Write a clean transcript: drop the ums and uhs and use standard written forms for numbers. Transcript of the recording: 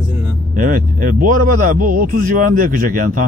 Benzinle. Evet. Bu araba da bu 30 civarında yakacak yani.